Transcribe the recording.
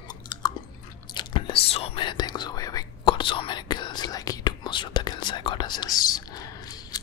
And there's so many things away. We got so many kills. Like he took most of the kills, I got assists.